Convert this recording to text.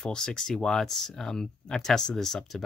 Full 60 watts. I've tested this up to